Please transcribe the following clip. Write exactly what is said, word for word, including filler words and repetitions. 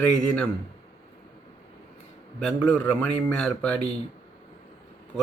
இன்றைய தினம் பெங்களூர் ரமணியம்மையார் பாடி.